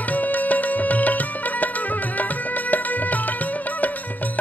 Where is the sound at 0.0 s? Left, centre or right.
Left.